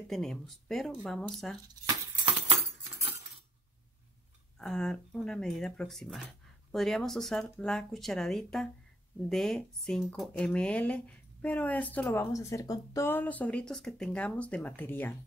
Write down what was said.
Tenemos, pero vamos a dar una medida aproximada. Podríamos usar la cucharadita de 5 ml, pero esto lo vamos a hacer con todos los sobritos que tengamos de material.